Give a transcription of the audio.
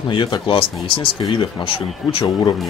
И это классно, есть несколько видов машин, куча уровней.